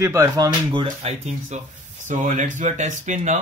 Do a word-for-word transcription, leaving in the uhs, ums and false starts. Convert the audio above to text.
Performing good, I think so. So let's do a test spin now.